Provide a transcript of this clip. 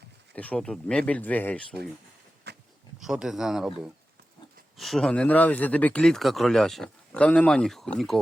Ти що тут, мебель двигаєш свою? Що ти там наробив? Що, не нравится тобі клітка кроляча? Там нема нікого.